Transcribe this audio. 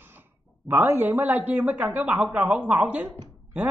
Bởi vậy mới livestream mới cần các bạn học trò ủng hộ chứ.